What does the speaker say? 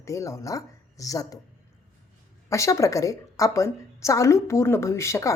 लावला जातो. अशा प्रकारे आपण चालू पूर्ण भविष्यकाळ.